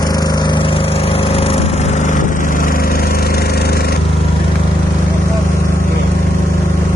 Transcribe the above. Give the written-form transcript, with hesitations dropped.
(no speech)